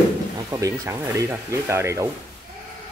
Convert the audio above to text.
Nó có biển sẵn rồi đi thôi, giấy tờ đầy đủ.